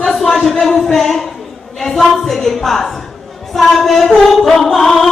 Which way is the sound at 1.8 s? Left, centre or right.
Centre.